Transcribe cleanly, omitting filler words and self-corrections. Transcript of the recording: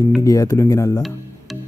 ඉන්නේ ගේ ඇතුලෙන් ගෙනල්ලා.